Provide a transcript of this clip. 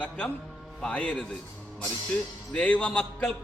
പരക്കം പായരുത്. മറിച്ച് ദൈവമക്കൾ.